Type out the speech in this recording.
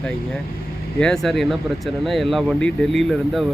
ஏன் சார் என்ன பிரச்சனைனா, எல்லா வண்டியும் டெல்லியிலேருந்து.